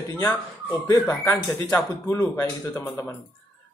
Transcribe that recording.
Jadinya OB bahkan jadi cabut bulu kayak gitu teman-teman.